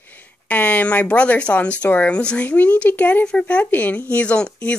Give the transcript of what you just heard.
And my brother saw it in the store and was like, we need to get it for Peppy. And he's